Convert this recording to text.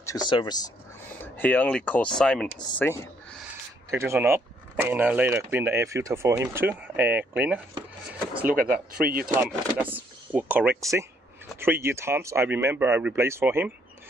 To service. He only called Simon, see? Take this one up and later clean the air filter for him too, air cleaner. So look at that, 3 year time. That's correct, see? 3 year times, I remember I replaced for him.